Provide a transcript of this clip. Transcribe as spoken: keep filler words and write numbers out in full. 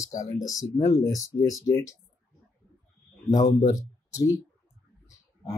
Calendar signal. Yesterday's date, November three.